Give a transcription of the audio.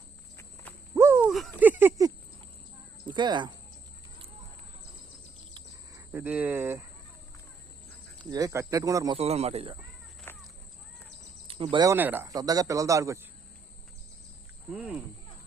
Okay, ఇది ఏ కట్టినట్టుకున్నారు ముసలు అనమాట. ఇక భలే ఉన్నాయి ఇక్కడ, సరదాగా పిల్లలతో ఆడుకోవచ్చు.